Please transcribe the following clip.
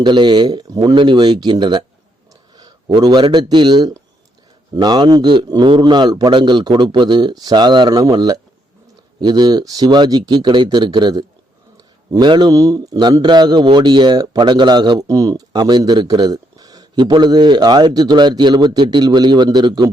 படங்களே முன்னணி வகிக்கின்றன. ஒரு வருடத்தில் 4 100 நாள் படங்கள் கொடுப்பது சாதாரணம் அல்ல. இது சிவாஜிக்கு கிடைத்திருக்கிறது. மேலும் நன்றாக ஓடிய படங்களாகவும் அமைந்திருக்கிறது. இப்பொழுது 1978இல் வெளிவந்திருக்கும்.